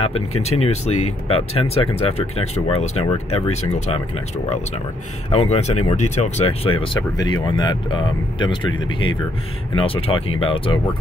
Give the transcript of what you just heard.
Happen continuously about 10 seconds after it connects to a wireless network every single time it connects to a wireless network. I won't go into any more detail because I actually have a separate video on that demonstrating the behavior and also talking about work.